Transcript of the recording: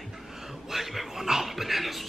Well, you remember when all the bananas was